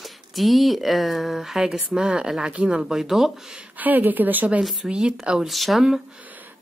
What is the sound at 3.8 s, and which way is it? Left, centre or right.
Speech, right.